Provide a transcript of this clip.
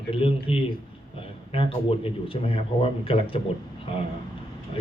เป็นเรื่องที่ น่ากังวลกันอยู่ใช่ไหมครับเพราะว่ามันกำลังจะหมด